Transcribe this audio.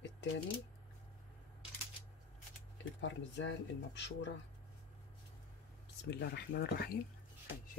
التاني البارميزان المبشورة. بسم الله الرحمن الرحيم.